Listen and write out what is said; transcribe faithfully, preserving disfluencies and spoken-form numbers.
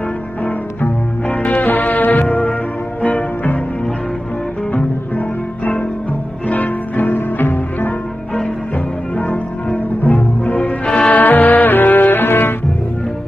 (no speech)